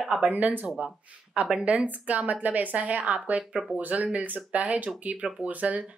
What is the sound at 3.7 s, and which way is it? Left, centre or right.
Speech, right.